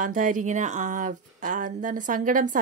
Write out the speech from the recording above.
ഗാന്ധാരി ഇങ്ങനെ എന്താണ് സങ്കടം.